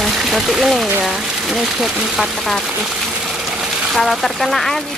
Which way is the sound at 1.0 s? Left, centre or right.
Centre.